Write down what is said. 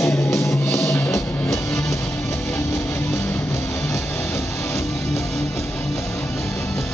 (no speech)